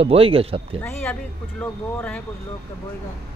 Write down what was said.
बोई गए सबके? नहीं, अभी कुछ लोग बो रहे हैं, कुछ लोग के बोई गए।